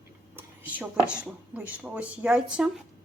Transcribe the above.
Що вийшло? Вийшло ось яйця.